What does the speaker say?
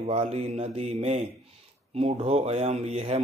वाली नदी में, मूढ़ो अयम यह।